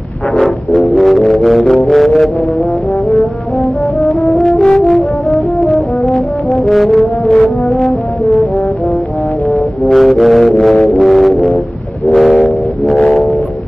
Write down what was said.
(no speech)